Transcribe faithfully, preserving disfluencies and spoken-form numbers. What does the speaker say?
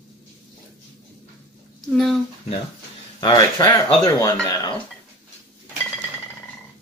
No. No? All right, try our other one now.